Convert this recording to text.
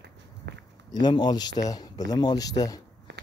Ilm olishda, bilim olishda.